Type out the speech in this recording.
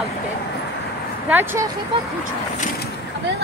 რაც შეეხება ქუჩებს.